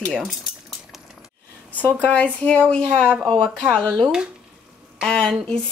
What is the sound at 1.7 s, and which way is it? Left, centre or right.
A woman's voice, centre.